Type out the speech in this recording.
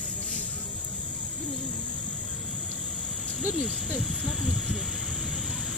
Good news. Hey, snap me.